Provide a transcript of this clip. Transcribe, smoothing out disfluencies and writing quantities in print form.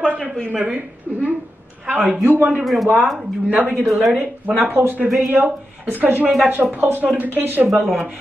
Question for you, Mary. Are you wondering why you never get alerted when I post a video? It's because you ain't got your post notification bell on.